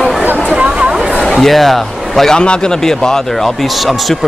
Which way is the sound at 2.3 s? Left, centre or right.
Left.